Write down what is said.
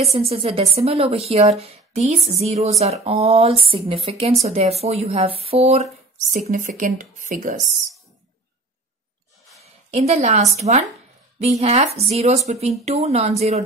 Since it's a decimal over here, these zeros are all significant. So therefore you have 4 significant figures. In the last one, we have zeros between two non-zero